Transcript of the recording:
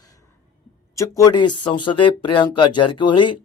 ಚಿಕ್ಕೋಡಿ ಸಂಸದೆ ಪ್ರಿಯಾಂಕಾ ಜಾರಕಿಹೊಳಿ.